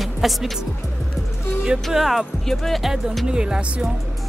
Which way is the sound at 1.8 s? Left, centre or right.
Centre.